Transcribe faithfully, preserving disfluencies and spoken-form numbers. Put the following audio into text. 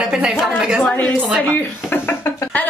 La peine d'aller faire le magasin, Bon, allez, salut.